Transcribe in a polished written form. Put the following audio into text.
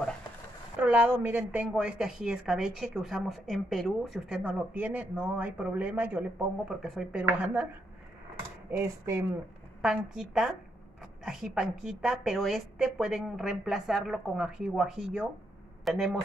Por otro lado, miren, tengo este ají escabeche que usamos en Perú. Si usted no lo tiene, no hay problema, yo le pongo porque soy peruana. Panquita, ají panquita, pero este pueden reemplazarlo con ají guajillo. Tenemos